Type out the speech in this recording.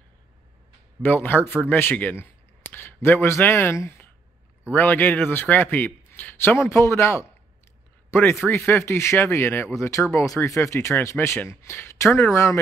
built in Hartford, Michigan, that was then relegated to the scrap heap. Someone pulled it out, put a 350 Chevy in it with a turbo 350 transmission, turned it around,